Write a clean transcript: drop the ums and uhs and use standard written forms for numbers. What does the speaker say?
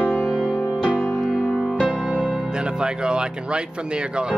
Then if I go, I can right from there go.